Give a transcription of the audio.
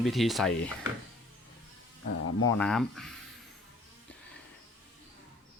วิธีใส่ หม้อน้ำ